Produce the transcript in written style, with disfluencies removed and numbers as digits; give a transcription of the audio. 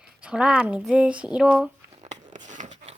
空水白。